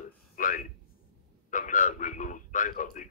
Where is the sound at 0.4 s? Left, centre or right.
Left.